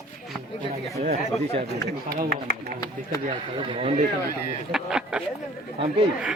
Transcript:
Sampei.